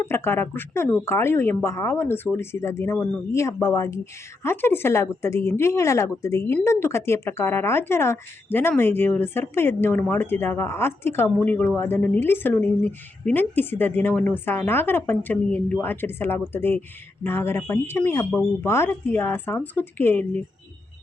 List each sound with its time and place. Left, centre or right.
0.0 s speech: centre